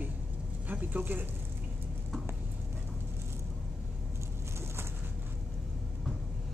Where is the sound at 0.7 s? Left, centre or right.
Right.